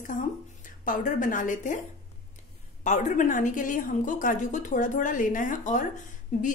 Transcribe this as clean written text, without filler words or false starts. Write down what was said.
इसका हम पाउडर बना लेते हैं। पाउडर बनाने के लिए हमको काजू को थोड़ा थोड़ा लेना है और